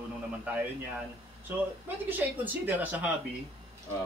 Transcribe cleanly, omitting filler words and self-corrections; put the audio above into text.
Marunong naman tayo niyan. So, pwede ko siya i-consider as a hobby.